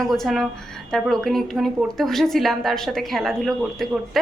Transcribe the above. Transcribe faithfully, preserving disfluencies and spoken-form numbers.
গোছানো, তারপর ওকে নিয়ে একটুখানি পড়তে বসেছিলাম, তার সাথে খেলাধুলো করতে করতে।